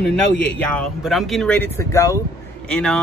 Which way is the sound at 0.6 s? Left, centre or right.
Centre.